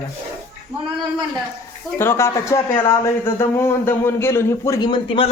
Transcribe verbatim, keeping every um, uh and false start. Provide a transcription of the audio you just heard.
म्हणूनच म्हणलं. तर का आता चहा प्यायला आलो इथं, दमून दमून गेलो आणि ही पोरगी म्हणती मला.